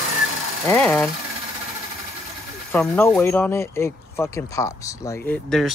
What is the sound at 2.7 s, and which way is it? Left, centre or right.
Speech, centre.